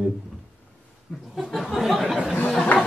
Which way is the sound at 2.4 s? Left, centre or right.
Centre.